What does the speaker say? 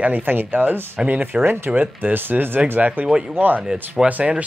Anything he does. I mean, if you're into it, this is exactly what you want. It's Wes Anderson.